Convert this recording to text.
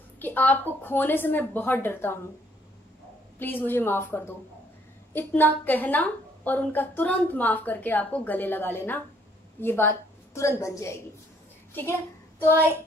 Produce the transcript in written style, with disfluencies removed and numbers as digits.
कि आपको खोने से मैं बहुत डरता हूँ, प्लीज मुझे माफ कर दो। इतना कहना और उनका तुरंत माफ करके आपको गले लगा लेना, ये बात तुरंत बन जाएगी, ठीक है। तो आई